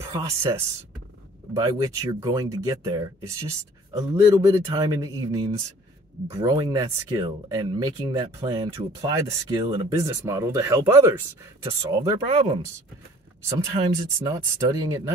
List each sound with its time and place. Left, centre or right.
0.1 s speech: centre